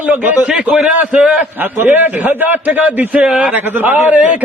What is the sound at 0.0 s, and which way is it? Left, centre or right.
Speech, right.